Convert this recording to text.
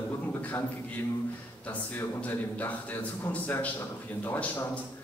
Saarbrücken bekannt gegeben, dass wir unter dem Dach der Zukunftswerkstatt auch hier in Deutschland